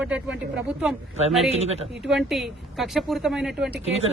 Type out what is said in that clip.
ప్రభుత్వం మరి ఇటువంటి కక్షపూరితమైనటువంటి కేసులు.